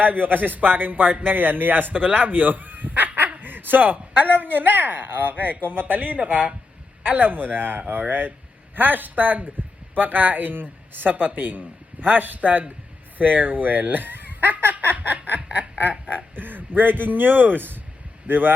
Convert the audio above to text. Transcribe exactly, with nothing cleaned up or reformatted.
Kasi sparring partner yan ni Astrolabio. So, alam nyo na. Okay, kung matalino ka, alam mo na. Alright? Hashtag pakain sa pating. Hashtag farewell. Breaking news. Di ba?